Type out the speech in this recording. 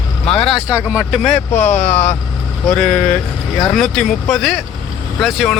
மகாராஷ்டிராவுக்கு மட்டுமே இப்போது ஒரு 230 ப்ளஸ் இவனுக்கு.